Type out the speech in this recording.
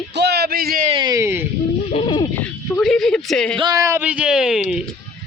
গয়া বিজে। পুরী বিচে। গয়া বিজে।